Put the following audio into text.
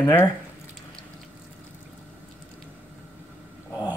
In there. Oh.